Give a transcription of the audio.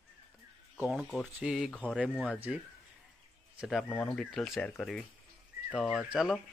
କ'ଣ କରୁଛି ଘରେ ମୁଁ ଆଜି, ସେଟା ଆପଣମାନଙ୍କୁ ଡିଟେଲ୍ ସେୟାର କରିବି। ତ ଚାଲ।